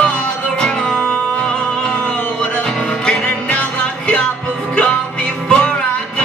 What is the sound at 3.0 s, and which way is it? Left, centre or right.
Music, centre.